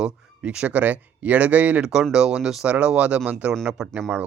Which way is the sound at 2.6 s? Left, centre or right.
Right.